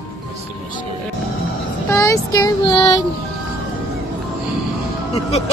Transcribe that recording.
Bye, Scarewood.